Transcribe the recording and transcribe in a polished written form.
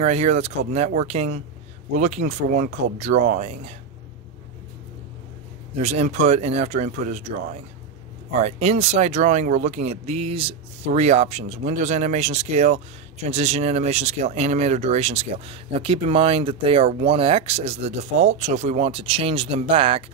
Right here, that's called networking. We're looking for one called drawing. There's input, and after input is drawing. All right, inside drawing, we're looking at these three options: Windows animation scale, transition animation scale, animator duration scale. Now keep in mind that they are 1x as the default, so if we want to change them back,